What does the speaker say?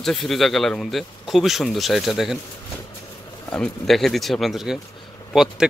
হচ্ছে ফিরোজা কালারের মধ্যে, খুবই সুন্দর শাড়িটা দেখেন, আমি দেখিয়ে দিচ্ছি আপনাদেরকে। প্রত্যেক।